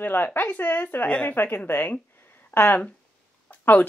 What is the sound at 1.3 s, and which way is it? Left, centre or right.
A woman's voice, left.